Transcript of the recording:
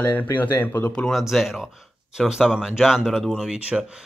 Nel primo tempo, dopo l'1-0, se lo stava mangiando Radunovic.